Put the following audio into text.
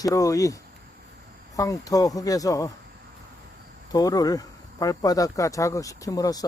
이 황토 흙에서 돌을 발바닥과 자극시킴으로써.